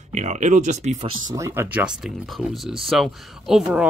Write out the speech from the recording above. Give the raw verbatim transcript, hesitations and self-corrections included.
You know, it'll just be for slight adjusting poses. So overall,